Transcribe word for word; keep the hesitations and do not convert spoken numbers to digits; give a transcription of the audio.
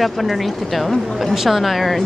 Up underneath the dome, but Michelle and I are in.